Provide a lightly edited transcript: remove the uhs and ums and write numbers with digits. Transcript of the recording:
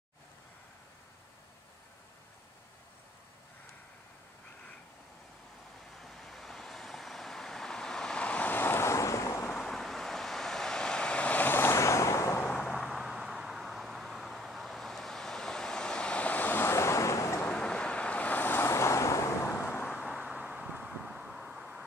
(no speech)